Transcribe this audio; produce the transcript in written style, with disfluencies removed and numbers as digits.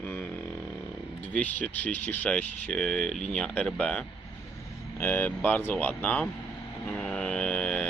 236 linia RB. Bardzo ładna.